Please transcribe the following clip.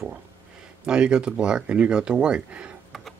Now you got the black and you got the white.